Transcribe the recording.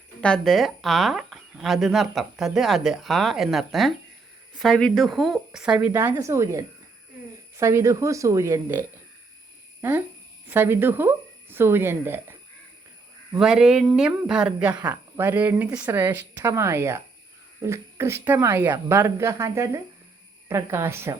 തത് ആ അത് എന്നർത്ഥം. തത് അത് ആ എന്നർത്ഥം. സവിദുഹു സവിതാ സൂര്യൻ, സവിദുഹു സൂര്യന്റെ, സവിദുഹു സൂര്യന്റെ. വരേണ്യം ഭർഗഹ, വരേണ്യ ശ്രേഷ്ഠമായ ഉത്കൃഷ്ടമായ, ഭർഗഹ വെച്ചാൽ പ്രകാശം.